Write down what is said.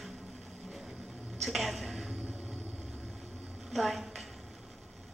Together. Like.